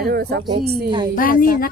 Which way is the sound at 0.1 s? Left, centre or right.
Right.